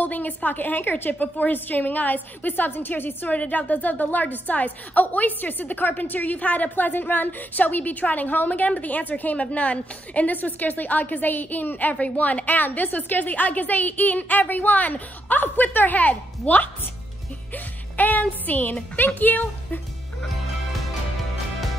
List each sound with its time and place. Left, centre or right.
0.0 s a woman's voice: left
3.3 s a woman's voice: left
11.9 s a woman's voice: left
17.9 s music: left
18.2 s a woman's voice: left